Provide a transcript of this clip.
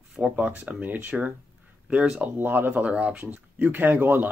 $4 a miniature. There's a lot of other options. You can go online.